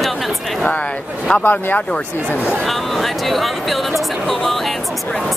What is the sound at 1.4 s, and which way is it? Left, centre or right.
Speech, left.